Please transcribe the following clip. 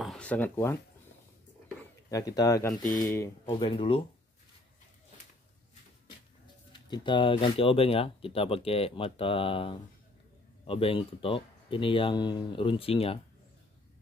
Sangat kuat. Ya, kita ganti obeng dulu. Kita ganti obeng ya. Kita pakai mata obeng ketok. Ini yang runcing ya.